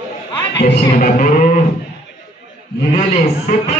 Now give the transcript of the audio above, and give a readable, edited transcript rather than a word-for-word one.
Jersey number 3 ಈಗಲೇ super.